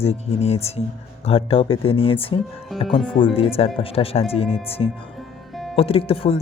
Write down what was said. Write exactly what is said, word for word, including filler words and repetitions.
এগিয়ে নিয়েছি, ঘরটাও পেতে নিয়েছি। এখন ফুল দিয়ে চারপাশটা সাজিয়ে নিচ্ছি। অতিরিক্ত ফুল।